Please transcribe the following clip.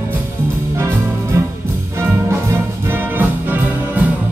(no speech)